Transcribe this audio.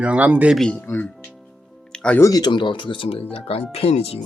명암 대비. 아, 여기 좀 더 주겠습니다. 약간 이 펜이 지금.